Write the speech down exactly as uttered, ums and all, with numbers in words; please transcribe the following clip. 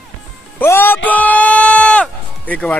एक बार।